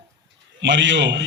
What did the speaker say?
మరియు.